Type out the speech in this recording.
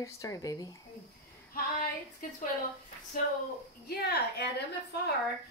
Your story, baby. Hi, it's Consuelo. So, yeah, at MFR,